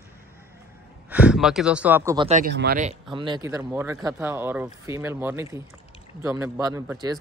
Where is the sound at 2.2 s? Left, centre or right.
Right.